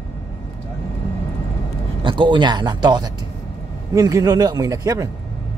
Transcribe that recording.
Mà cỗ nhà làm to thật. Nguyên cái số lượng mình là khiếp rồi.